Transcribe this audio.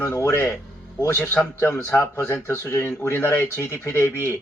올해 53.4% 수준인 우리나라의 GDP 대비.